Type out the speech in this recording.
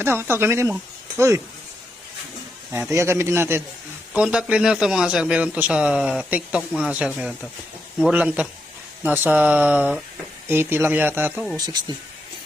Ito, gamitin mo. Uy! Ayan, ito gagamitin natin. Contact cleaner to mga sir. Meron to sa TikTok mga sir. Meron to. Mura lang to. Nasa 80 lang yata to o 60.